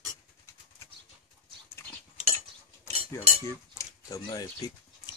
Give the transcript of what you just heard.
เปรี้ยวจี๊ดเติมด้วยพริก